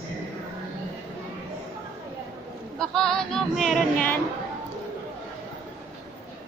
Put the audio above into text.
Baka ano, meron yan.